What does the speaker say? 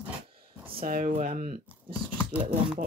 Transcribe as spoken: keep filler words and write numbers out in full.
So um, this is just a little unboxing.